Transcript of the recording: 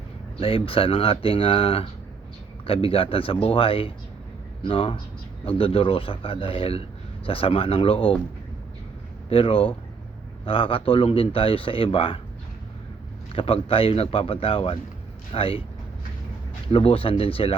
Naibsan ang ating kabigatan sa buhay, no? Nagdudurusa ka dahil sa sama ng loob. Pero nakakatulong din tayo sa iba kapag tayo nagpapatawad ay lubusan din sila.